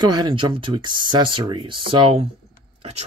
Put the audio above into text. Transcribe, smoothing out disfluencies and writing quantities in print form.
Go ahead and jump into accessories. So I